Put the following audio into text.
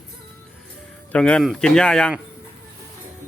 เจ้าเงินกินหญ้ายัง